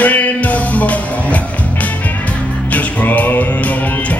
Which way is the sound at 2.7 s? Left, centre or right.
Left.